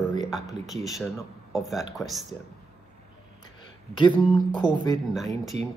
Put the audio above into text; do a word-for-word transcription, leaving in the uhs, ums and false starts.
Application of that question. Given COVID nineteen.